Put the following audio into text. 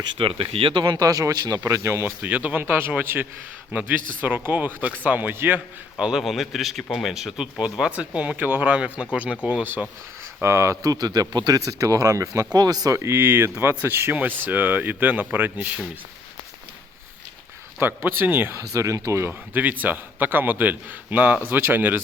Четвертих є довантажувачі, на передньому мосту є довантажувачі, на 240-х так само є, але вони трішки поменше. Тут по 20, по-моєму, кілограмів на кожне колесо, тут іде по 30 кілограмів на колесо і 20 з чимось іде на передній ще міст. Так, по ціні зорієнтую. Дивіться, така модель на звичайній.